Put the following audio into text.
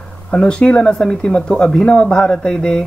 ಅನುಶೀಲನ ಸಮಿತಿ ಮತ್ತು ಅಭಿನವ ಭಾರತ ಇದೆ.